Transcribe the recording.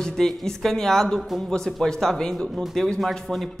De ter escaneado, como você pode estar vendo no teu smartphone.